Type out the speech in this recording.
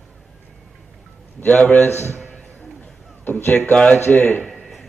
ज्यावेळेस तुमचे काळाचे.